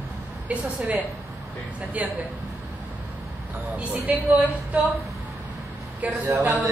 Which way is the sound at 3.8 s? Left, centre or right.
Centre.